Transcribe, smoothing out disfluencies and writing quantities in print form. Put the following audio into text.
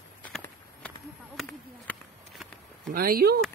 Maayo.